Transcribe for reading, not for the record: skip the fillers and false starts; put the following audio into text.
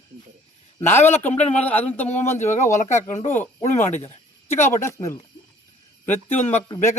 ನಾವೆಲ್ಲ ಕಂಪ್ಲೇಂಟ್ ಮಾಡಿದ್ರೆ ಅದನ್ನ ತಗೊಂಬಂದು ಇವಾಗ ಹೊಲಕ್ಕೆ ಹಾಕೊಂಡು ಉಳುಮೆ ಮಾಡಿದ್ದಾರೆ. ಸಿಕ್ಕಾಪಟ್ಟೆ ಸ್ಮೆಲ್ಲು. ಪ್ರತಿಯೊಂದು ಮಕ್ಳು ಬೇಕಾ.